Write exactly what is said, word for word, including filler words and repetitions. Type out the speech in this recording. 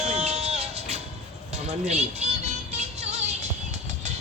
আমার নিয়ে।